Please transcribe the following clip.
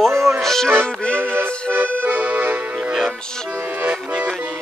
Больше любить. Ямщик, не гони.